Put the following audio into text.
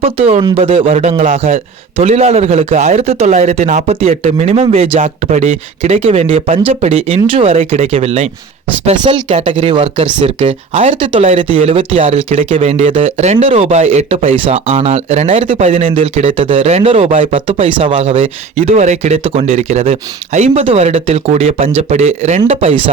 49 வருடங்களாக தொழிலாளர்களுக்கு 1948 minimum wage act படி கிடைக்க வேண்டிய பஞ்சப்படி இன்று வரை கிடைக்கவில்லை. ஸ்பெஷல் கேட்டகரி ஒர்க்கர்ஸிற்கு 1976இல் கிடைக்க வேண்டியது 2 ரூபாய் 8 பைசா. ஆனால் 2015இல் கிடைத்தது 2 ரூபாய் 10 பைசாவாகவே இதுவரை கிடைத்து கொண்டிருக்கிறது. 50 வருடத்தில் கூடிய பஞ்சப்படி 2 பைசா.